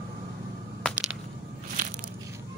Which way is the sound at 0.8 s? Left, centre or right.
Centre.